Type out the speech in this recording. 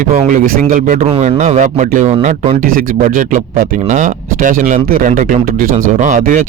இப்போ உங்களுக்கு single bedroom வேணும்னா வேப்பமட்டிலே வேணும்னா 26 பட்ஜெட்டில் பார்த்தீங்கன்னா ஸ்டேஷன்லேருந்து 2.5 கிலோமீட்டர் டிஸ்டன்ஸ் வரும். அதுவே.